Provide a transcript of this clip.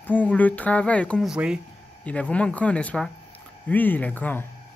Pour le travail, comme vous voyez, il est vraiment grand, n'est-ce pas? Oui, il est grand.